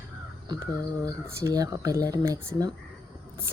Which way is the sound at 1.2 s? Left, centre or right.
Centre.